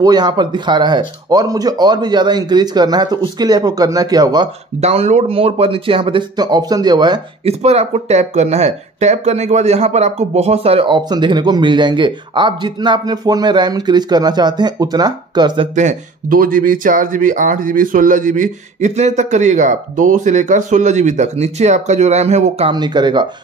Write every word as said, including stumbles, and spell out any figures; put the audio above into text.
वो यहाँ पर दिखा रहा है और मुझे और भी ज़्यादा इंक्रीज करना है, तो उसके लिए आपको करना क्या होगा, डाउनलोड मोर पर नीचे यहाँ पर देख सकते हैं ऑप्शन दिया हुआ है, इस पर आपको टैप करना है। टैप करने के बाद यहाँ पर आपको बहुत सारे ऑप्शन देखने को मिल जाएंगे। आप जितना अपने फ़ोन में रैम इंक्रीज करना चाहते हैं उतना कर सकते हैं। दो जी बी, चार जी बी, आठ जी बी, सोलह जी बी, इतने तक करिएगा आप, दो से लेकर सोलह जी बी तक। नीचे आपका जो रैम है वो काम नहीं करेगा।